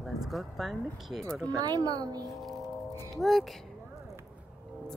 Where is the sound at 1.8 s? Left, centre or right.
Right.